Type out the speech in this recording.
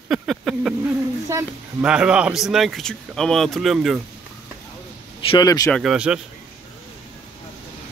Sen Merve abisinden küçük ama hatırlıyorum diyorum. Şöyle bir şey arkadaşlar.